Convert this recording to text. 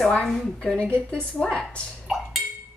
So I'm gonna get this wet.